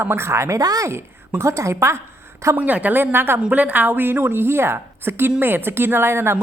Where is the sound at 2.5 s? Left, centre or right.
Right.